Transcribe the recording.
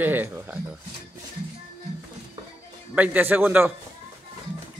Qué bárbaro. 20 segundos.